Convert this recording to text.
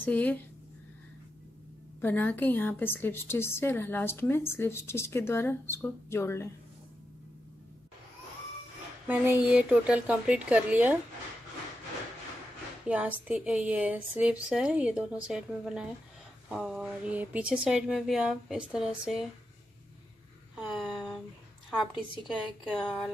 से ये बना के यहाँ पे स्लिप स्टिच से लास्ट में स्लिप स्टिच के द्वारा उसको जोड़ लें। मैंने ये टोटल कंप्लीट कर लिया। ये स्लीव्स है, ये दोनों साइड में बनाया और ये पीछे साइड में भी आप इस तरह से हाफ टीसी का एक।